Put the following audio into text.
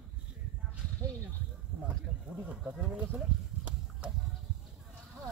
মাছটা গুটি করতে গেছে না।